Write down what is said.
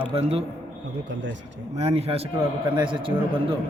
ಬಂದು ಹಾಗೂ ಕಂದಾಯ ಸಚಿವ ಮಾನ್ಯ ಶಾಸಕರು ಹಾಗೂ ಕಂದಾಯ ಸಚಿವರು ಬಂದು.